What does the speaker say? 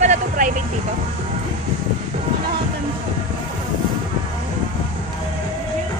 Pala to private dito? Kalahatan siya.